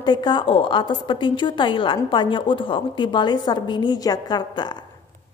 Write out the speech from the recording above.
TKO atas petinju Thailand Panya Uthok di Balai Sarbini, Jakarta.